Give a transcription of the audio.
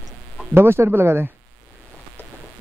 Double stand पे लगा दें।